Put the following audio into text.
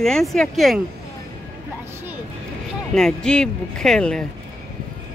¿Presidencia quién? Nayib Bukele.